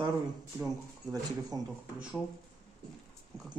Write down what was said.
Старую пленку, когда телефон только пришел. Ну, как